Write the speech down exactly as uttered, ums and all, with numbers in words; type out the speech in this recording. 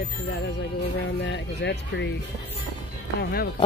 To that as I go around that, because that's pretty. I don't have a.